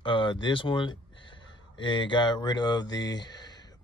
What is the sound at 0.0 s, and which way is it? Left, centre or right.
Speech, centre.